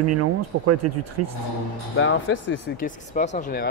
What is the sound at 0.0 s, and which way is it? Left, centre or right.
Speech, right.